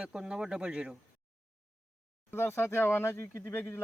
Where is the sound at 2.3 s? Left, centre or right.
Left.